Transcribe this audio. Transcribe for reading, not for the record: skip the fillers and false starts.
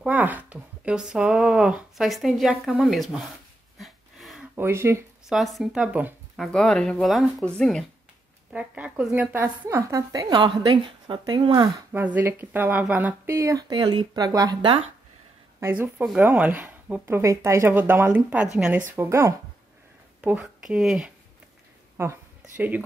Quarto, eu só estendi a cama mesmo, ó. Hoje só assim tá bom. Agora já vou lá na cozinha. Pra cá a cozinha tá assim, ó, tá até em ordem. Só tem uma vasilha aqui pra lavar na pia, tem ali pra guardar. Mas o fogão, olha, vou aproveitar e já vou dar uma limpadinha nesse fogão, porque, ó, cheio de